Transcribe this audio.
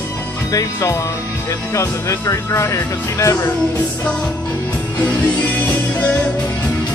theme song is because of this reason right here, because she never. Stop believing.